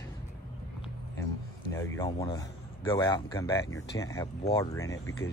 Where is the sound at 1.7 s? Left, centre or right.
Centre.